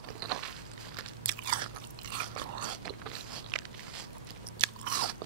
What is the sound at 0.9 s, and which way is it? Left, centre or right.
Biting, right.